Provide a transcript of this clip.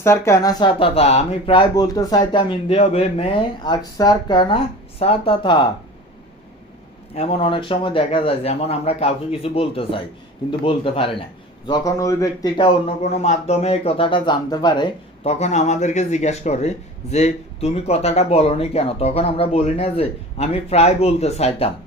अक्सर कहना चाहता था, আমি প্রায় বলতে চাইতাম, হিন্দি হবে मैं अक्सर कहना चाहता था। এমন অনেক সময় দেখা যায়, যেমন আমরা কাউকে কিছু বলতে চাই কিন্তু বলতে পারি না। যখন ওই ব্যক্তিটা অন্য কোনো মাধ্যমে এই কথাটা জানতে পারে, তখন আমাদেরকে জিজ্ঞেস করে যে তুমি কথাটা বলনি কেন? তখন আমরা বলি না যে আমি প্রায় বলতে চাইতাম।